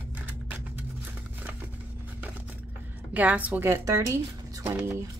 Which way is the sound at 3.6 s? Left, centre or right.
Right.